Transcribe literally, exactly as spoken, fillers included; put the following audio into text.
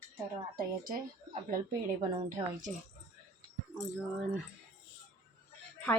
तर आता याचे आपल्याला पेढे बनवून ठेवायचे. अजून हा.